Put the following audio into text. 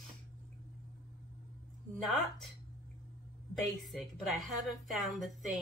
Not basic, but I haven't found the thing.